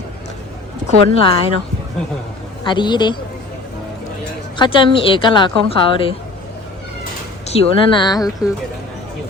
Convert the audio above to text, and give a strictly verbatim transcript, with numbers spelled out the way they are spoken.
คนหลายเนาะ อะดีเด้ เขาจะมีเอกลักษณ์ของเขาเด้ ขิวหนาๆคือคือ คิว